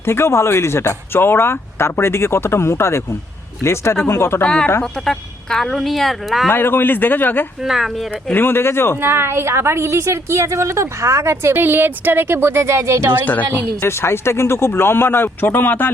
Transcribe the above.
থেকেও ভালো ইলিশ এটা, চওড়া, তারপরে এদিকে কতটা মোটা দেখুন, লেজটা দেখুন কতটা মোটা, কতটা কালো আর লাল। মা এরকম ইলিশ দেখেছো আগে? না, আমি লিমু দেখেছো? না। এই আবার ইলিশের কি আছে বলো তো, ভাগ আছে। এই লেজটা দেখে বোঝা যায় যে এটা অরিজিনাল ইলিশ। এর সাইজটা কিন্তু খুব লম্বা নয়, ছোট মাথা।